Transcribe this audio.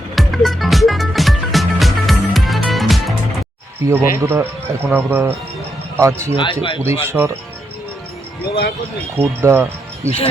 প্রিয় বন্ধুরা, এখন আমরা আছি হচ্ছে উড়িষ্যার খুর্দা।